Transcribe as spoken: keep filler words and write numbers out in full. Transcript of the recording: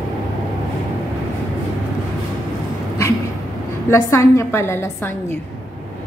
Lasagna pala, lasagna.